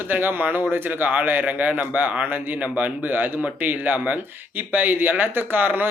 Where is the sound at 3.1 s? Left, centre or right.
Right.